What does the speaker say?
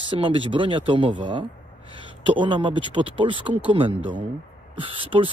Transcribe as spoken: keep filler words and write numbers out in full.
Ma być broń atomowa, to ona ma być pod polską komendą, z polskim.